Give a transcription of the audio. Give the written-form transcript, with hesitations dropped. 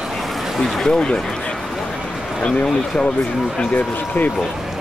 These buildings, and the only television you can get is cable.